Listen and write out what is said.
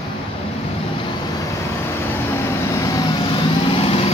(no speech)